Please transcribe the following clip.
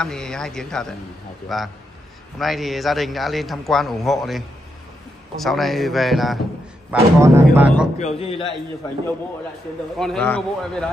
Thì 2 tiếng thật đấy. Ừ, 2 tiếng. Vâng. Hôm nay thì gia đình đã lên tham quan ủng hộ đi. Sau này về là bà con kiểu gì lại phải nhiều bộ lại chiến đấu. Còn thấy nhiều bộ lại về đấy.